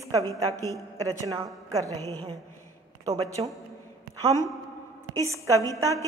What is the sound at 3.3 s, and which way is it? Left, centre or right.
A man's voice, centre.